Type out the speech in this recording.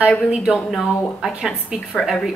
I really don't know. I can't speak for every